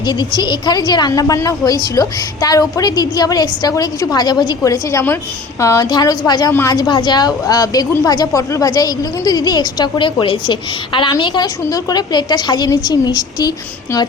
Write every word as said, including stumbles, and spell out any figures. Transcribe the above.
দিচ্ছি। এখানে যে রান্নাবান্না হয়েছিল তার উপরে দিদি আবার এক্সট্রা করে কিছু ভাজাভাজি করেছে, যেমন ঢ্যাঁড়স ভাজা, মাছ ভাজা, বেগুন ভাজা, পটল ভাজা, এগুলো কিন্তু দিদি এক্সট্রা করে করেছে। আর আমি এখানে সুন্দর করে প্লেটটা সাজিয়ে নিচ্ছি, মিষ্টি।